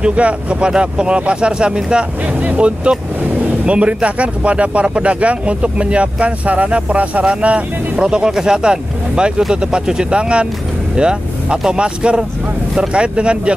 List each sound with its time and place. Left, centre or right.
0.0 s speech: right